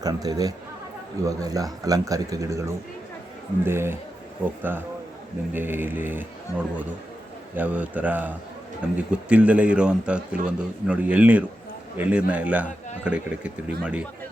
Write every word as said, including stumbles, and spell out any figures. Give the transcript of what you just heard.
ಕಾಣ್ತಾ ಇದೆ. ಇವಾಗ ಎಲ್ಲ ಅಲಂಕಾರಿಕ ಗಿಡಗಳು. ಮುಂದೆ ಹೋಗ್ತಾ ನಿಮಗೆ ಇಲ್ಲಿ ನೋಡ್ಬೋದು ಯಾವ್ಯಾವ ಥರ ನಮಗೆ ಗೊತ್ತಿಲ್ಲದಲೇ ಇರೋವಂಥ ಕೆಲವೊಂದು. ನೋಡಿ, ಎಳ್ನೀರು, ಎಳ್ನೀರನ್ನ ಎಲ್ಲ ಆ ಕಡೆ ಈ ಕಡೆ ಕೆತ್ತಿ ರೆಡಿ ಮಾಡಿ.